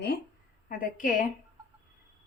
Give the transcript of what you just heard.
ಅದಕ್ಕೆ.